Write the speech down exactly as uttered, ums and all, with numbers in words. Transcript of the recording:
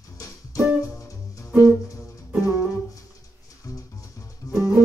(no speech)